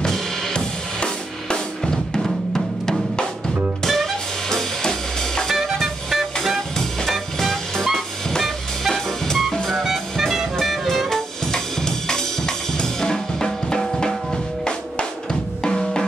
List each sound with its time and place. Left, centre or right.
0.0 s drum kit: centre
3.8 s music: centre
5.5 s music: centre
6.8 s music: centre
8.9 s music: centre
11.1 s music: centre
15.6 s drum: centre